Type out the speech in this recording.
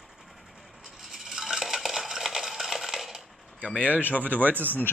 Kamel, ich hoffe, du wolltest es.